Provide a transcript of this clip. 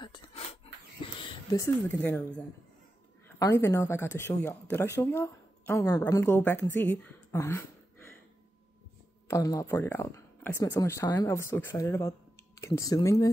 This is the container it was in. I don't even know if I got to show y'all. Did I show y'all? I don't remember. I'm gonna go back and see. Father-in-law poured it out. I spent so much time. I was so excited about consuming this.